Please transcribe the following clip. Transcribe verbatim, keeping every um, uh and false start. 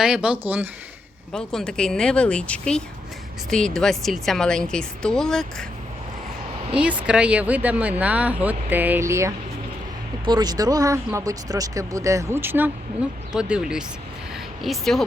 Балкон. Балкон такий невеличкий. Стоїть два стільця, маленький столик. І з краєвидами на готелі. І поруч дорога, мабуть, трошки буде гучно, ну, подивлюсь. І з цього